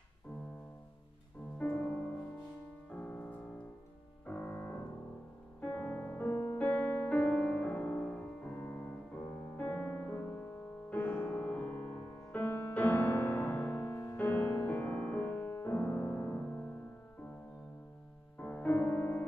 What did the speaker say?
(no speech)